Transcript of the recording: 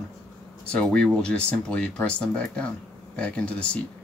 So we will just simply press them back down, back into the seat.